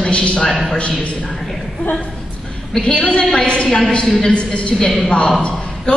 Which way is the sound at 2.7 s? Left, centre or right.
Centre.